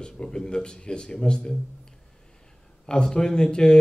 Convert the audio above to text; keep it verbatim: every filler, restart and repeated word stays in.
Από πενήντα ψυχές είμαστε. Αυτό είναι και.